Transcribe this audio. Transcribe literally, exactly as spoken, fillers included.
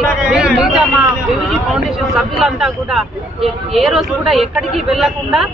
మిగతా మా BVG foundation సభ్యులంతా కూడా ఏ- ఏ రోజు కూడా ఎక్కడికి వెళ్లకుండా.